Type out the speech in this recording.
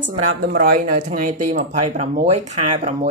សម្រាប់តម្រុយនៅថ្ងៃទី26ខែ6។